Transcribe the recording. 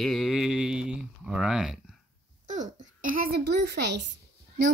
All right. Ooh, it has a blue face. No.